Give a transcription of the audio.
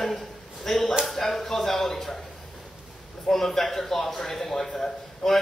And they left out causality tracking in the form of vector clocks or anything like that. And when I